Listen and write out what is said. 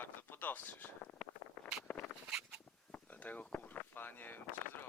Bardzo podostrzysz. Dlatego kurwa nie wiem, co zrobić.